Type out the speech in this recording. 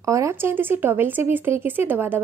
और आप चाहें तो इसे टॉवेल से भी इस तरीके से दबा दबा।